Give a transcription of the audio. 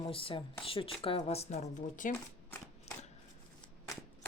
Що чекає вас на роботі.